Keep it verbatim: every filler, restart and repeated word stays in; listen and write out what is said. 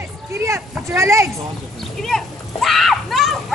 Giddy up. Put your legs. Giddy up. Ah! No!